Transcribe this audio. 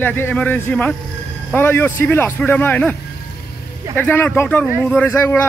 ल्याएको थिएँ इमर्जेन्सीमा, तर यो सिभिल हस्पिटलमा होइन एकजना डक्टर हुनुहुँदो रहेछ एउटा।